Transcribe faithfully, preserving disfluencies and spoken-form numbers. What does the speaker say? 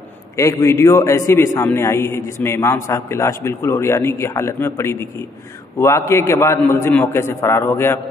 एक वीडियो ऐसी भी सामने आई है जिसमें इमाम साहब की लाश बिल्कुल उरियानी की हालत में पड़ी दिखी। वाक़ये के बाद मुलजिम मौके से फ़रार हो गया।